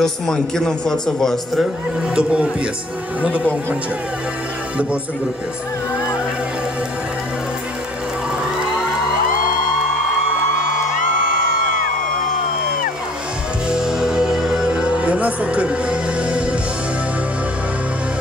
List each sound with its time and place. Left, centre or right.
0.0 s a man's voice: centre
2.1 s speech: right
13.7 s music: centre